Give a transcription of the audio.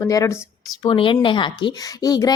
ಒಂದು 2 ಸ್ಪೂನ್ ಎಣ್ಣೆ ಹಾಕಿ ಈ.